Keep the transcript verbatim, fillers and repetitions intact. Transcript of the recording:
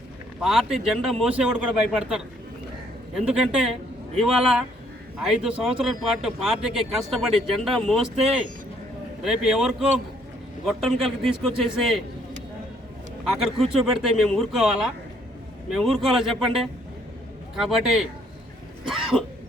Party జెండా మోసేవాడు కూడా భయపడతాడు. ఎందుకంటే ఇవాళ ఐదు సంవత్సరాల పాటు పార్టీకి కష్టపడి జెండా మోస్తే రేపు ఎవరికో గొట్టం కలిగి తీసుకొచ్చేసి అక్కడ కూర్చోబెడితే మేము ఊరుకోవాలా? మేము ఊరుకోవాలా చెప్పండి? కాబట్టి.